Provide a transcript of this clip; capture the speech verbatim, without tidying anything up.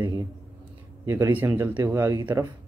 देखिए ये गली से हम चलते हुए आगे की तरफ।